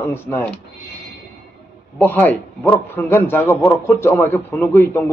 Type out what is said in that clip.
Wngsinai. Bo hai borok phwrwngani jaga borok khud omo hai khe phunugwi tongo.